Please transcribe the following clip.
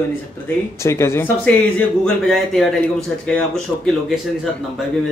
Sector 3। ठीक है जी। सबसे इजी है, गूगल पे जाए तेरा टेलीकॉम सर्च करिए, आपको शॉप की लोकेशन के साथ नंबर भी मिल।